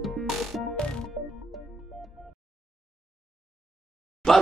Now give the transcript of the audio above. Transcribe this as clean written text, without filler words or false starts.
Para